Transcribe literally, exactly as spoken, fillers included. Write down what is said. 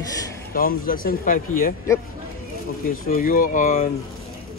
So how much is that? seventy-five p, yeah? Yep. Okay, so you're on.